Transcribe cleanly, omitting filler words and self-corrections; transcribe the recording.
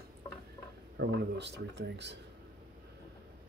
Or one of those three things.